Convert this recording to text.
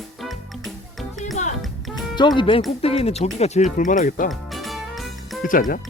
7번. 저기 맨 꼭대기에 있는 저기가 제일 볼만하겠다. 그렇지 않냐?